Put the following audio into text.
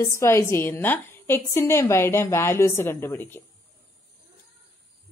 Satisfy ചെയ്യുന്ന എക്സിന്റെയും വൈയുടെയും values കണ്ടുപിടിക്കും.